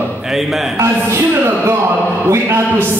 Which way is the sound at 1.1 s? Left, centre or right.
Right.